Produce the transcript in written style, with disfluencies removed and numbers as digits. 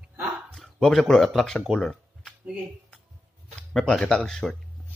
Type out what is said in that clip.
Ha? Gwapo siya color, attract siya color. Sige. May pakita kag short.